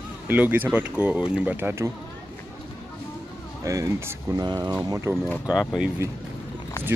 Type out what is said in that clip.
Hello guys, hapa tuko nyumba tatu and kuna moto umewaka hapa hivi. Sijui.